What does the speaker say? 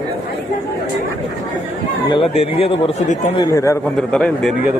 ಇಲ್ಲೆಲ್ಲ ದೇಣಿಗೆ ಅದು ಬರ್ಸೋದಿತ್ತಂದ್ರೆ ಇಲ್ಲಿ ಹಿರಿಯರು ಕುಂದಿರ್ತಾರೆ. ಇಲ್ಲಿ ದೇಣಿಗೆ ಅದು.